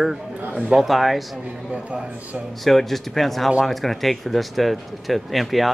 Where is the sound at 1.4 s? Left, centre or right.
Right.